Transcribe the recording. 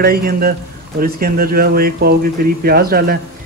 कढ़ाई के अंदर, और इसके अंदर जो है वो एक पाव के करीब प्याज डाला है।